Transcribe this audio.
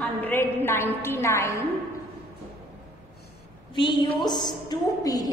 199. We use two periods.